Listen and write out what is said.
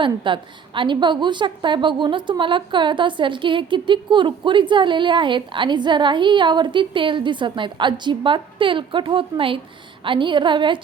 बनतात. आणि बघू शकताय, बघूनच तुम्हाला कळत असेल की हे किती कुरकुरीत झालेले आहेत आणि जराही यावरती तेल दिसत नाहीत, अजिबात तेलकट होत नाहीत. आणि रव्याची.